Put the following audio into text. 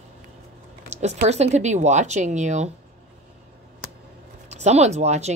This person could be watching you. Someone's watching.